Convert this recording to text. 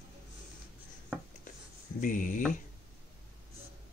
B.